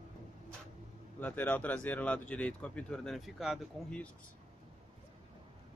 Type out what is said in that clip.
Lateral traseira lado direito com a pintura danificada, com riscos.